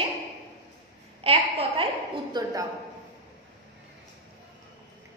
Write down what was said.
এক কথায় উত্তর দাও।